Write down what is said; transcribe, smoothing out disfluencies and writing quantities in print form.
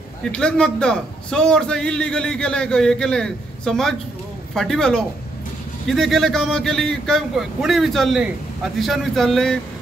इतलेंच मागता. 6 वर्सां इलिगली केलें, हें केलें, समाज फाटीं व्हेलो. कितें केलें, कामां केली काय कोणी विचारलें? आतिशान विचारलें.